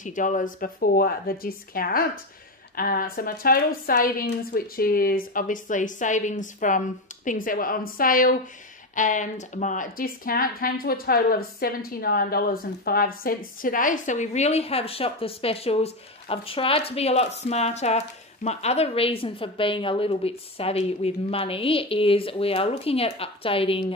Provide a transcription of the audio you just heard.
Before the discount. So my total savings, which is obviously savings from things that were on sale, and my discount, came to a total of $79.05 today. So we really have shopped the specials. I've tried to be a lot smarter. My other reason for being a little bit savvy with money is we are looking at updating